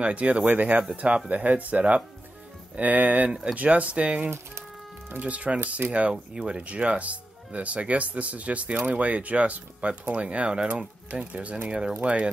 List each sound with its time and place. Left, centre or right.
0.0 s speech: right
3.3 s speech: centre
3.5 s speech: right
5.2 s speech: right